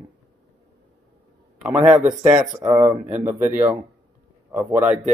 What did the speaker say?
I'm going to have the stats in the video of what I did.